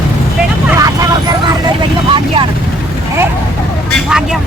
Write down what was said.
ആശാ വർക്കർമാരുടെ ഒരു വലിയ ഭാഗ്യമാണ്. ഭാഗ്യം.